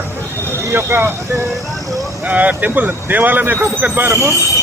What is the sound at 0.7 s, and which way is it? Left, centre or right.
Speech, right.